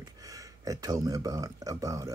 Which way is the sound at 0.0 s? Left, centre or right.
Centre.